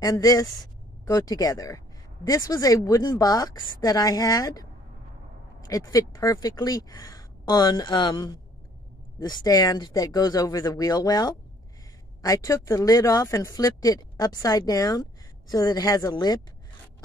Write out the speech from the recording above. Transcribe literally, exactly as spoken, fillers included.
And this go together. This was a wooden box that I had. It fit perfectly on um, the stand that goes over the wheel well. I took the lid off and flipped it upside down so that it has a lip.